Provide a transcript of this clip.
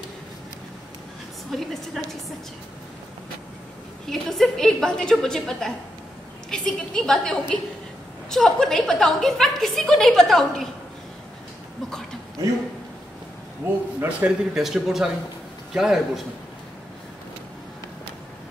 Sorry mister राज, सच है। ये तो सिर्फ एक बात है जो मुझे पता है। ऐसी कितनी बातें होंगी जो आपको नहीं पता होंगी, इनफैक्ट किसी को नहीं पता होंगी। मुखौटा। वो नर्स कह रही थी कि टेस्ट रिपोर्ट्स आ गई, क्या है रिपोर्ट्स में?